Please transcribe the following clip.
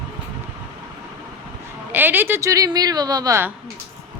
এইটাই তো চুড়ি মিলবো বাবা।